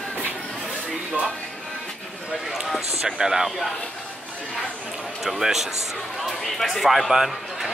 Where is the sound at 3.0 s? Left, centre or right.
Centre.